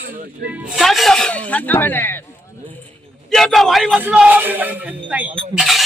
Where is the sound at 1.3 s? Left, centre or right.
Left.